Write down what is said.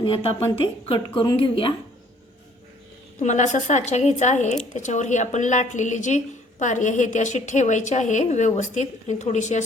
आणि आता आपण ते कट करून घेऊया. तुम्हाला असा साचा घ्यायचा आहे, त्याच्यावर ही आपण लाटलेली जी पारी आहे ती अशी ठेवायची आहे व्यवस्थित आणि थोडीशी.